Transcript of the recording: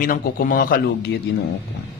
Ng kuko, mga kalugit, Ginoo ko.